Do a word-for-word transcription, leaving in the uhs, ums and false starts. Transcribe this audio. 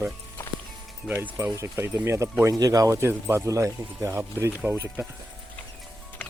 Guys, पाहू शकता, इथं मी आता पोयंजे गावाच्या बाजूला आहे. इथे हा ब्रिज पाहू शकता.